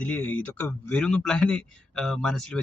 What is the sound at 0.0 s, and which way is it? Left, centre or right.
A man's voice, centre.